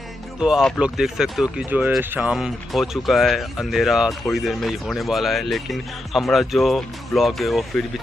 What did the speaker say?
तो आप लोग देख सकते हो कि जो है शाम हो चुका है, अंधेरा थोड़ी देर में ही होने वाला है, लेकिन हमारा जो ब्लॉग है वो फिर भी।